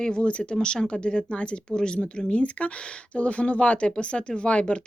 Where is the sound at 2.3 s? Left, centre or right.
Left.